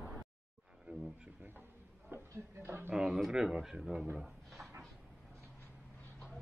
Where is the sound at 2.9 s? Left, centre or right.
Centre.